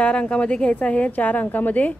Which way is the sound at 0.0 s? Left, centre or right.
Centre.